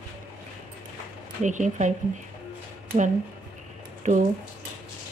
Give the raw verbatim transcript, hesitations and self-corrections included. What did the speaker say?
देखिए five, one two.